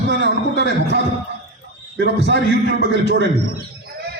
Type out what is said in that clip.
అనుకుంటారేమో, కాదు. మీరు ఒకసారి యూట్యూబ్లోకి వెళ్ళి చూడండి.